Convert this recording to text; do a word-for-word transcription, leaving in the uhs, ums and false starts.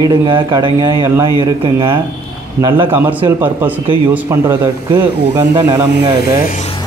வீடுங்க, கடைங்க எல்லாம் இருக்குங்க. நல்ல கமர்ஷியல் பர்பஸுக்கு யூஸ் பண்ணுறதுக்கு உகந்த நிலம்ங்க இது.